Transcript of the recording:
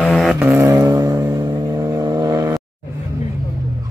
(no speech)